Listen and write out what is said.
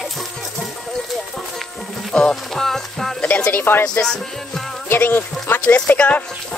Oh, the density forest is getting much less thicker.